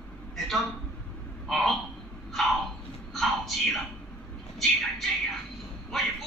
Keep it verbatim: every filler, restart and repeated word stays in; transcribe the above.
哎，张。哦，好，好极了。既然这样，我也不。